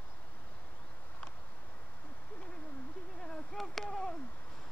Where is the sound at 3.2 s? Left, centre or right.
Centre.